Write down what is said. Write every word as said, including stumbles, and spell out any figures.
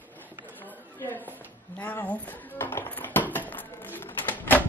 Now.